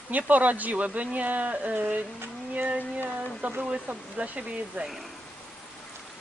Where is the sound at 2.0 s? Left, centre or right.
Right.